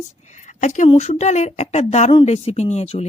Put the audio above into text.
আজকে মুসুর ডালের একটা দারুণ রেসিপি নিয়ে চলে।